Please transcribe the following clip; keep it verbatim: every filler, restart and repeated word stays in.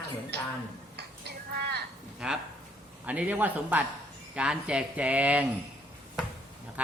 เหมือนกัน สี่สิบห้า นะครับ อันนี้เรียกว่าสมบัติการแจกแจง